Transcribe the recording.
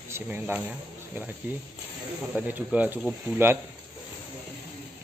Simentalnya sekali lagi, matanya juga cukup bulat.